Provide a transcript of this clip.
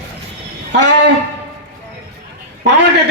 Hello, மாவட்ட.